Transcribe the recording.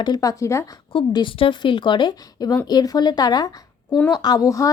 পাখিরা খুব disturb feel করে এবং এর ফলে তারা কোনো আবহাওয়া।